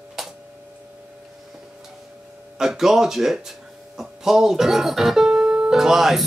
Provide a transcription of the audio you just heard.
A gorget, a pauldron, Clive.